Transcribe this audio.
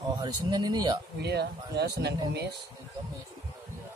Oh, hari Senin ini ya? Iya, ya Senin Kemis. Senin Kemis. Ya.